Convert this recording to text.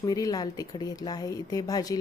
काश्मीरी लाल तिखट घेतलं आहे. इथे भाजी.